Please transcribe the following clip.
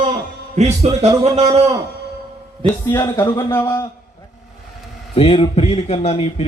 క్రీస్తుని కనుగొన్నాను. దెస్సియాను కనుగొన్నావా? వేరు ప్రియుని కన్నా నీ.